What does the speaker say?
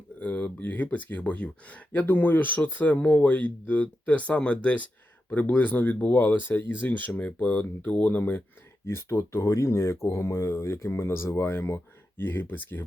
Єгипетських богів. Я думаю, що це мова і те саме десь приблизно відбувалося і з іншими пантеонами істот того рівня, яким ми називаємо єгипетських.